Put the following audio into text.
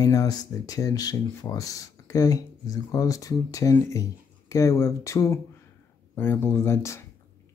Minus the tension force, okay, is equals to 10A. Okay, we have two variables that